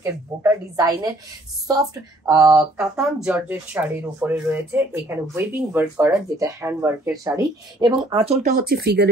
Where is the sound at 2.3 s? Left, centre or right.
Centre.